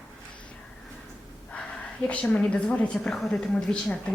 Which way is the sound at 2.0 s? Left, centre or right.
Centre.